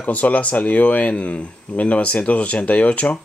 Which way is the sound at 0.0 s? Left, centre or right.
Left.